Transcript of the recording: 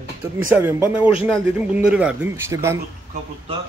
Tabii misal veriyorum, bana orijinal dedim, bunları verdim. İşte ben Kaputta.